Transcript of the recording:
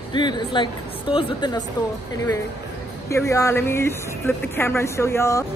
Dude, it's like stores within a store. Anyway, here we are. Let me flip the camera and show y'all.